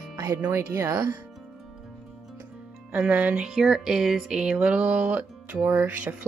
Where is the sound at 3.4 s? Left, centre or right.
Centre.